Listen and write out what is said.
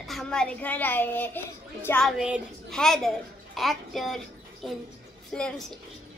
हमारे घर आए हैं Javed Haider, actor in Film City.